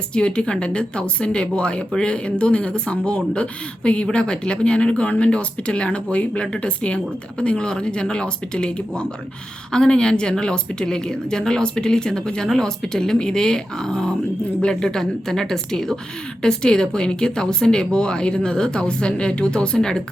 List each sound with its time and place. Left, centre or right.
0.1 s speech: centre